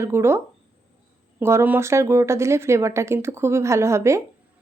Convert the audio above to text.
গুঁড়ো। গরম মশলার গুঁড়োটা দিলে ফ্লেভারটা কিন্তু খুবই ভালো হবে।